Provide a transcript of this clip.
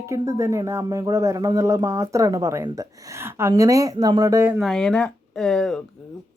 തന്നെയാണ്, അമ്മയും കൂടെ വരണം എന്നുള്ളത് മാത്രമാണ് പറയുന്നത്. അങ്ങനെ നമ്മളുടെ നയന.